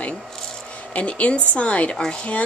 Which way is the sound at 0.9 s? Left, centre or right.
Left.